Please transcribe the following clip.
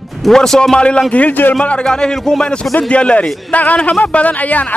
War Soomaalilanka hiljeel mal argaane hilkuuma in isku dhigdiyaalaari. Dhaqan xumo badan ayaan.